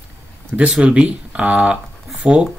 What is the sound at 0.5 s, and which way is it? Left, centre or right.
Speech, centre.